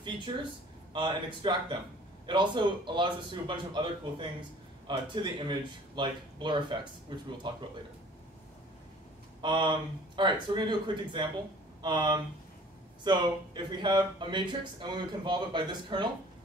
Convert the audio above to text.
Features and extract them. It also allows us to do a bunch of other cool things to the image, like blur effects, which we will talk about later. All right, so we're going to do a quick example. So if we have a matrix and we convolve it by this kernel,